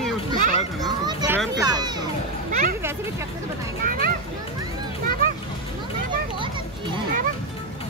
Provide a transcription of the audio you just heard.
उसके साथ है ना, क्रैब के साथ। फिर वैसे भी चेक तो बनाएंगे।